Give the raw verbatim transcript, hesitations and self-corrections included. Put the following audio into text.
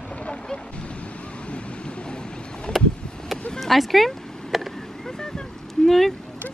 Ice cream? No.